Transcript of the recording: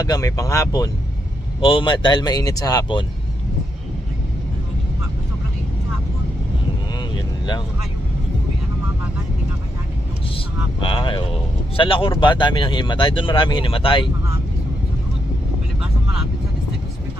May panghapon. O dahil mainit sa hapon. Sobrang init sa hapon. Yun lang. Saka yung uwian ng mga bata, hindi kakayanin yung sa hapon. Ay, oo. Sa La Curva, dami ng hinimatay. Doon maraming hinimatay. Marami, sunod-sunod. Palibasa malapit sa district hospital.